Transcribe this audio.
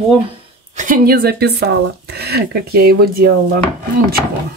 Не записала, как я его делала. Ну, ничего.